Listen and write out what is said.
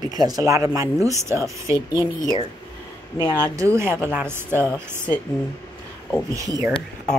Because a lot of my new stuff fit in here. Now, I do have a lot of stuff sitting over here.